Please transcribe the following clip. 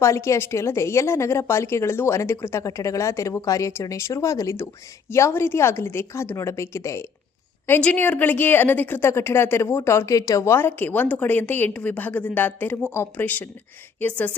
ಪಾಲಿಕೆ ಅಷ್ಟೇ ಅಲ್ಲದೆ ಎಲ್ಲ ನಗರ ಪಾಲಿಕೆಗಳಲ್ಲೂ ಅನಧಿಕೃತ ಕಟ್ಟಡಗಳ ತೆರವು ಕಾರ್ಯಾಚರಣೆ ಶುರುವಾಗಲಿದ್ದು, ಯಾವ ರೀತಿ ಆಗಲಿದೆ ಕಾದು ನೋಡಬೇಕಿದೆ. ಎಂಜಿನಿಯರ್ಗಳಿಗೆ ಅನಧಿಕೃತ ಕಟ್ಟಡ ತೆರವು ಟಾರ್ಗೆಟ್. ವಾರಕ್ಕೆ ಒಂದು ಕಡೆಯಂತೆ ಎಂಟು ವಿಭಾಗದಿಂದ ತೆರವು ಆಪರೇಷನ್. ಎಸ್.